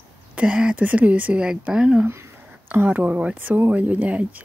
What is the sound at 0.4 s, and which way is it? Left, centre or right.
Speech, centre.